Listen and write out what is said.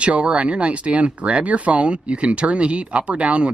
Over on your nightstand, grab your phone. You can turn the heat up or down.